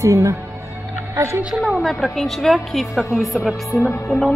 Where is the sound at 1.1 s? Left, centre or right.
Right.